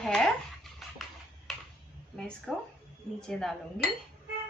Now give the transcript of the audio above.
है, मैं इसको नीचे डालूंगी।